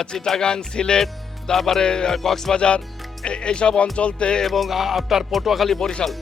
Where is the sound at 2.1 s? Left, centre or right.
Centre.